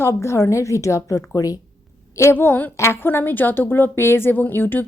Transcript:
সব ধরনের video upload করি। এবং এখন আমি যতগুলো পেজ এবং ইউটিউব